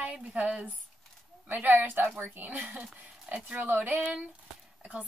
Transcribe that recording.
Because my dryer stopped working. I threw a load in, I closed.